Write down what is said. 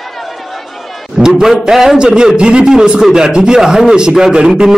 Dubban 'ya'yan jam'iyyar PDP ne suka yi dafifi a hanyar shiga garin Birnin.